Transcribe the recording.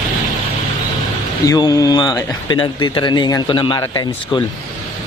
Yung pinagtitrainingan ko na maritime school.